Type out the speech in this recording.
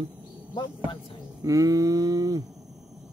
Ba pansa.